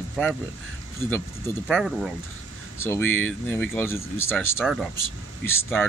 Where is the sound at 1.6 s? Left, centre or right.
Centre.